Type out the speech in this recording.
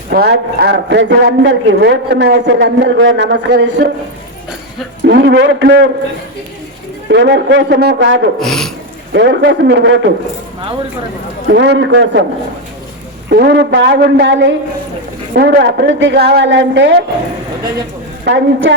ప్రజలందరికీ, ఓట్ల మహేశ్వరులందరికీ కూడా నమస్కరిస్తూ, ఈ ఓట్లు ఎవరి కోసమో కాదు. ఎవరి కోసం ఈ ఓటు? ఊరి కోసం. ఊరు బాగుండాలి, ఊరు అభివృద్ధి కావాలంటే.